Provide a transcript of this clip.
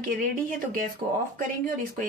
के रेडी है तो गैस को ऑफ करेंगे और इसको।